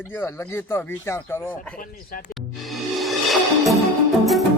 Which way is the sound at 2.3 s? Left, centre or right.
Centre.